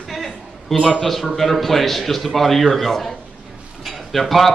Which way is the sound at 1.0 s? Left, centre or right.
Centre.